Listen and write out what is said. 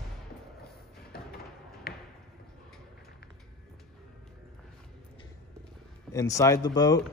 Inside the boat,